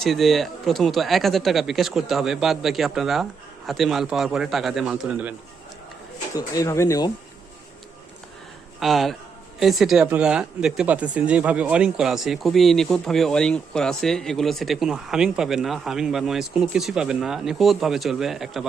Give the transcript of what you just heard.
যে প্রথমত 1000 টাকা বিকাশ করতে হবে, বাদ বাকি আপনারা হাতে মাল পাওয়ার পরে টাকা দিয়ে মাল তুলে নেবেন। তো এইভাবে নিয়ম। আর এই সেটে আপনারা দেখতে পাচ্ছেন যে এইভাবে ওয়ারিং করা আছে, খুবই নিখুঁতভাবে ওয়ারিং করা আছে। এগুলো সেটে কোনো হামিং পাবেন না, হামিং বা নয়েজ কোনো কিছুই পাবেন না, নিখুঁতভাবে চলবে একটা।